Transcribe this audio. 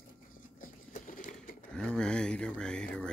All right, all right, all right.